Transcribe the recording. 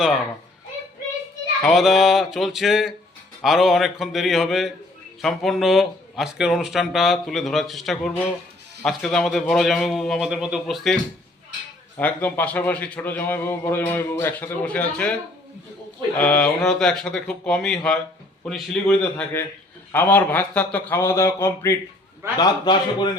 খাওয়া দাওয়া চলছে, আরও অনেকক্ষণ দেরি হবে। সম্পূর্ণ আজকের অনুষ্ঠানটা তুলে ধরার চেষ্টা করব। আজকে তো আমাদের বড় জামাইবাবু আমাদের মধ্যে উপস্থিত, একদম পাশাপাশি ছোট জামাইবাবু বড় জামাইবাবু একসাথে বসে আছে। ওনারা তো একসাথে খুব কমই হয়, উনি শিলিগুড়িতে থাকে। আমার ভাস্তার তো খাওয়া দাওয়া কমপ্লিট, দাঁত ব্রাশও করে।